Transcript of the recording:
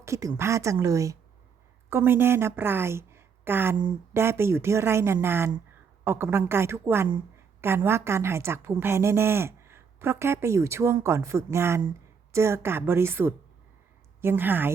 คิดถึงผ้าจังเลย ก็ไม่แน่นะปลาย การได้ไปอยู่ที่ไร่นานๆ ออกกำลังกายทุกวัน การว่าการหายจากภูมิแพ้แน่ๆ เพราะแค่ไปอยู่ช่วงก่อนฝึกงาน เจออากาศบริสุทธิ์ ยังหาย